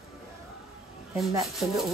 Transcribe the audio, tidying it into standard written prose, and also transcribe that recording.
And that's the little